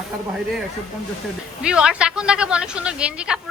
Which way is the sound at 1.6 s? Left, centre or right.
Centre.